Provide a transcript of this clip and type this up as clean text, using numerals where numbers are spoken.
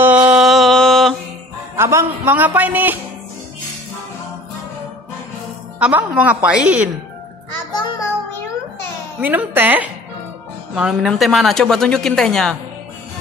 Abang mau ngapain nih? Abang mau ngapain? Abang mau minum teh. Minum teh? Mau minum teh mana? Coba tunjukin tehnya.